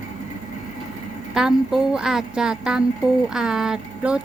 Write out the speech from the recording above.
ตำปูอัดจ้ะตำปูอัดโร